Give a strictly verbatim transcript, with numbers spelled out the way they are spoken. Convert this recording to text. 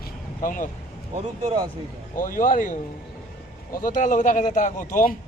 টাউনত। অরূপ ধরো আছে। ও ইউ আর অযথা লগে থাকে যে তা গৌতম।